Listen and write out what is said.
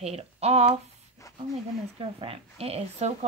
Paid off. Oh my goodness, girlfriend. It is so cold.